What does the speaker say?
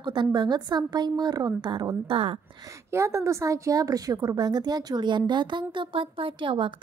Takutan banget sampai meronta-ronta. Ya tentu saja bersyukur banget ya Julian datang tepat pada waktu.